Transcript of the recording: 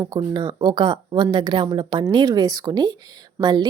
ఒక 100 గ్రాముల పన్నీర్ వేసుకుని మళ్ళీ.